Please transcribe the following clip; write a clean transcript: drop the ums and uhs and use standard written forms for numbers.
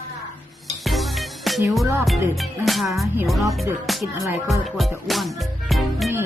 หิวรอบดึกนะคะ หิวรอบดึกกินอะไรก็กลัวจะอ้วน นี่